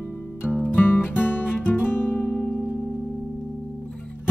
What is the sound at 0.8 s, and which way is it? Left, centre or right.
Music, left.